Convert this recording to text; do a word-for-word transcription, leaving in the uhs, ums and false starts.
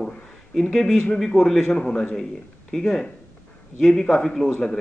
इनके बीच में भी कोरिलेशन होना चाहिए, ठीक है। ये भी काफ़ी क्लोज लग रहे हैं।